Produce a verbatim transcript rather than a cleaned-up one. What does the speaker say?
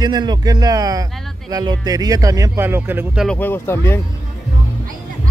Tienen lo que es la, La lotería. La lotería también para los que les gustan los juegos también.